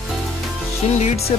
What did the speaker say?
Shin lead से।